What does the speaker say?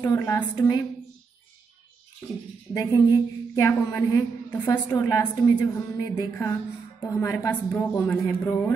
और लास्ट में देखेंगे क्या कॉमन है, तो फर्स्ट और लास्ट में जब हमने देखा तो हमारे पास ब्रो कॉमन है, ब्रो।